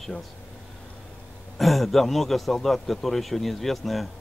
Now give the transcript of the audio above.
Сейчас. Да, много солдат, которые еще неизвестны.